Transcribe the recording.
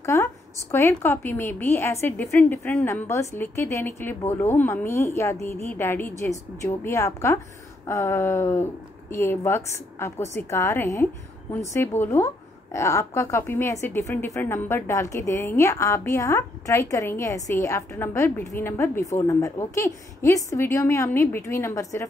का square copy में भी ऐसे different different numbers लिख के देने के लिए बोलो, मम्मी या दीदी, डैडी, जो भी आपका ये वर्क्स आपको सिखा रहे हैं उनसे बोलो आपका कॉपी में ऐसे different different number डाल के दे देंगे, आप भी आप ट्राई करेंगे ऐसे after number, between number, before number. Okay, इस वीडियो में हमने बिटवीन नंबर सिर्फ।